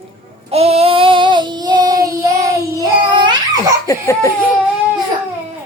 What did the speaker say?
A yeah.